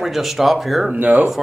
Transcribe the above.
We just stop here? No.